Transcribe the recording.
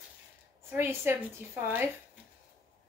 3.75.